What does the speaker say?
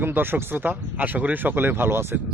দর্শক শ্রোতা, আশা করি সকলে ভালো আছেন।